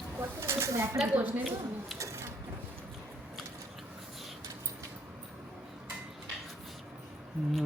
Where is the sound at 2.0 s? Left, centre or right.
Right.